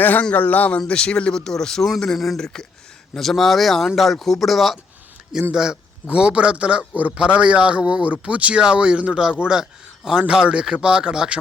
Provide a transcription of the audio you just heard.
மேகங்கள்லாம் வந்து ஸ்ரீவில்லிபுத்தூரை சூழ்ந்து நின்றுருக்கு. நிஜமாவே ஆண்டாள் கூப்பிடுவா. இந்த கோபுரத்தில் ஒரு பறவையாகவோ ஒரு பூச்சியாகவோ இருந்துட்டா கூட ஆண்டாளுடைய கிருபா கடாட்சம்.